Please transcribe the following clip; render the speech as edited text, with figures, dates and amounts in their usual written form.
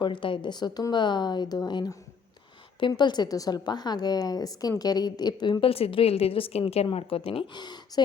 ಕೊಳ್ತಾ ಇದ್ದೆ. ಸೊ ತುಂಬ ಇದು ಏನು ಪಿಂಪಲ್ಸ್ ಇತ್ತು ಸ್ವಲ್ಪ, ಹಾಗೆ skin care, pimples ಇದ್ದರೂ ಇಲ್ಲದಿದ್ದರೂ ಸ್ಕಿನ್ ಕೇರ್ ಮಾಡ್ಕೋತೀನಿ. ಸೊ.